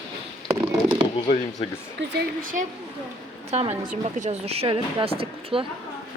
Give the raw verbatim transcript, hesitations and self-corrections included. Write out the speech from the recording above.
otuz dokuza yirmi sekiz. Güzel bir şey buldum. Tamam anneciğim, bakacağız. Dur şöyle plastik kutular.